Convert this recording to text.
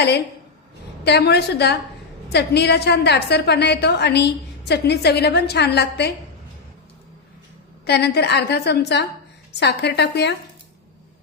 चालेल. त्यामुळे सुद्धा चटणीला छान दाटसरपणा येतो आणि चटणी चवीला पण छान लागते. त्यानंतर अर्धा चमचा साखर टाकूया.